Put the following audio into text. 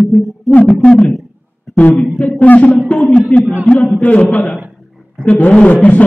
He said, what's the problem? I told him. He said, but you should have told me since now. Do you have to tell your father? I said, but all your future.